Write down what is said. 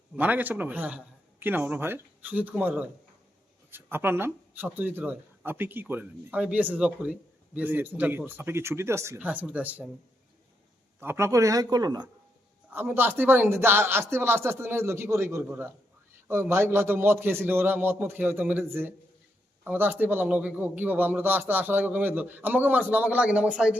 মারা গেছে আপনার ভাই? হ্যাঁ। কি নাম আপনার ভাইয়ের? সুজিত কুমার রয়। আচ্ছা, আপনার নাম? সত্যজিৎ রয়। আপনি কি করেন এমনি? আমি বিএসএফ জব করি, BSF central force. আপনি কি ছুটিতে আসছিলেন? হ্যাঁ, ছুটিতে আসছি আমি। তো আপনাকেও রেহাই করলো না? আমি তো আসতেই পারিনি, আসতে পারলে আস্তে আস্তে মেরে দিল, কী করে করবো ওরা? ও ভাইগুলো হয়তো মদ খেয়েছিল, ওরা মদ মদ খেয়ে হয়তো মেরে দিয়েছে। আমরা তো আসতেই পারলাম না ওকে, কি বাবা, আমরা তো আসার আগে ওকে মেরে দিল। আমাকে মারছিল, আমাকে লাগেনি, আমাকে সাইড।